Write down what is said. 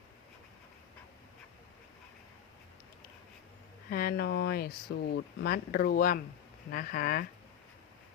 ฮานอยสูตรมัดรวมนะคะ